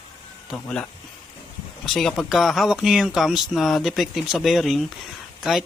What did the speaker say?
Ito, wala. Kasi kapag hawak nyo yung cams na defective sa bearing, kahit